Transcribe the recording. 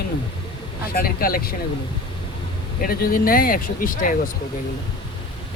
শাড়ির কালেকশন এগুলো। এটা যদি নেয় 120 টাকা গজ পড়বে এগুলো।